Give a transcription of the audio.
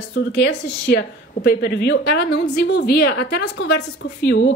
Tudo, quem assistia o pay-per-view, ela não desenvolvia. Até nas conversas com o Fiuk,